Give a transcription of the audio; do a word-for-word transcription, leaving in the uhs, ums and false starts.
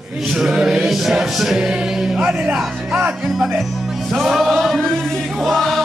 Je l'ai cherché. Elle est là. Ah, qu'elle est pas belle. Sans plus y croire.